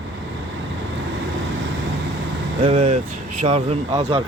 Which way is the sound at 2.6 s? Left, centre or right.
Right.